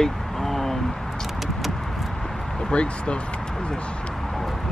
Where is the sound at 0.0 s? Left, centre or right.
Centre.